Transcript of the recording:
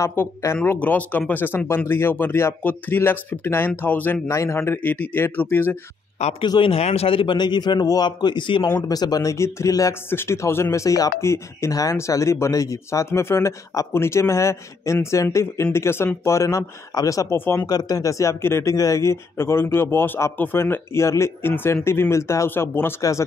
आपको annual gross compensation बन रही है, वो बन रही है आपको 3,59,988 रुपीज़। आपकी जो in hand salary बनेगी फ्रेंड वो आपको इसी अमाउंट में से बनेगी, 3,60,000 में से ही आपकी in hand salary बनेगी। साथ में फ्रेंड आपको नीचे में है incentive indication per annum. आप जैसा परफॉर्म करते हैं, जैसी आपकी रेटिंग रहेगी according to your boss, आपको friend yearly incentive भी मिलता है, उसे आप बोनस कह सकते।